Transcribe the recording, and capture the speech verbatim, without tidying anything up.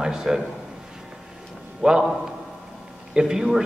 I said, well, if you were